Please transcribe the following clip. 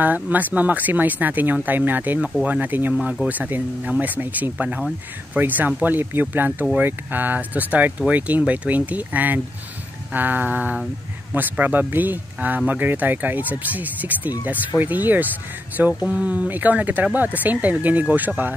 Mas ma-maximize natin yung time natin, makuha natin yung mga goals natin ng mas maiksing panahon. For example, if you plan to work, to start working by 20 and most probably mag-retire ka age of 60, that's 40 years. So kung ikaw nagtatrabaho at the same time nagnegosyo ka,